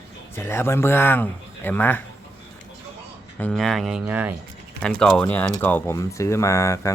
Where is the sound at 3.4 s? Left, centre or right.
Centre.